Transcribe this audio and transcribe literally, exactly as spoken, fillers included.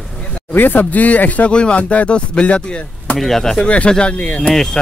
भैया सब्जी एक्स्ट्रा कोई मांगता है तो मिल जाती है? मिल जाता है। कोई एक्स्ट्रा चार्ज नहीं है? नहीं, एक्स्ट्रा।